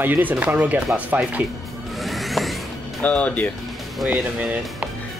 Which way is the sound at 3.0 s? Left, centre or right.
Centre.